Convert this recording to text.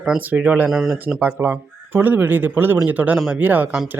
Friends, வீடியோவில் என்ன நினச்சுன்னு பார்க்கலாம். பொழுது விடியுது. பொழுது விடிஞ்சத்தோட நம்ம வீராவை காமிக்கிறேன்.